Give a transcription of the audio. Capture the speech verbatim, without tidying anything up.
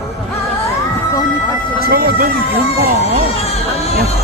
저거 너무 높아.